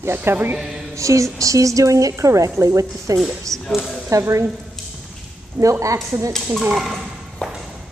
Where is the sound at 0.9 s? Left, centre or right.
Right.